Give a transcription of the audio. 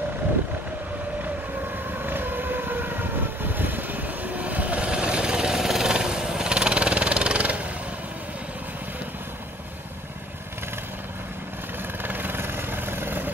(no speech)